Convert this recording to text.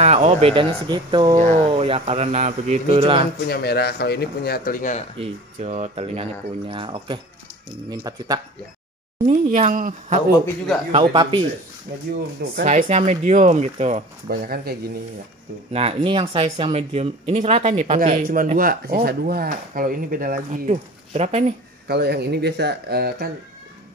Oh, bedanya segitu. Ya, karena begitulah. Ini cuman punya merah, kalau ini punya telinga hijau, telinganya punya. Oke. Ini 4 juta. Ya. Ini yang HU papi juga. HU papi. Medium tuh kan. Size-nya medium gitu. Kebanyakan kayak gini ya. Tuh. Nah, ini yang size yang medium. Ini rata nih papi. Enggak, cuma dua, sisa dua. Kalau ini beda lagi. Aduh, berapa ini? Kalau yang ini biasa kan.